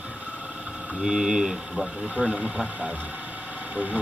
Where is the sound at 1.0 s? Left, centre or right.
Centre.